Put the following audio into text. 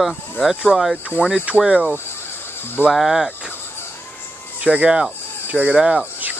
That's right, 2012 black. Check it out.